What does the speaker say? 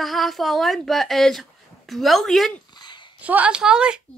Half all in, but it's brilliant. So it is, Holly?